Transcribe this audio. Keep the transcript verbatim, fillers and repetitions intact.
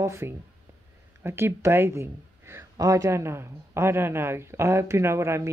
Bathing. I keep bathing. I don't know. I don't know. I hope you know what I mean.